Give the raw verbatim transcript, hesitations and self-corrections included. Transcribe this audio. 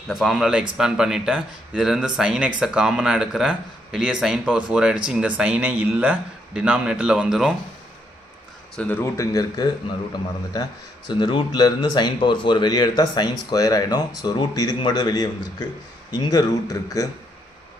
இந்த ஃபார்முலாவில் எக்ஸ்பேண்ட் பண்ணிட்டேன். இதிலேருந்து சைன் எக்ஸை காமனாக எடுக்கிறேன். வெளியே sign power four ஆகிடுச்சு. இங்கே சைனே இல்லை, டினாமினேட்டரில் வந்துடும். ஸோ இந்த ரூட் இங்கே இருக்குது, நான் ரூட்டை மறந்துட்டேன். ஸோ இந்த ரூட்லேருந்து sign power four வெளியே எடுத்தால் சைன் ஸ்கொயர் ஆகிடும். ஸோ ரூட் இதுக்கு மட்டும் வெளியே வந்திருக்கு, இங்கே ரூட் இருக்குது.